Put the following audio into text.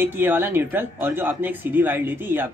एक ये वाला न्यूट्रल और जो आपने एक सीधी वायर ली थी ये।